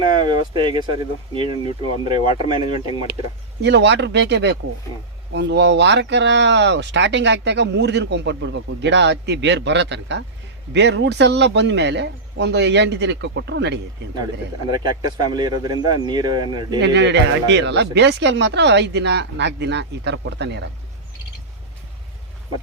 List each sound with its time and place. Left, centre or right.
0.1 s a sound: left
0.5 s speech: centre
2.1 s speech: left
3.6 s speech: right
14.7 s speech: centre
16.8 s speech: right